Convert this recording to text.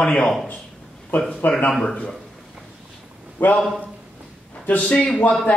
ohms. Put a number to it. Well, to see what